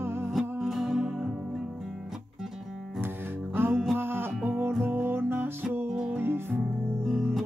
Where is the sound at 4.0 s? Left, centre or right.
Right.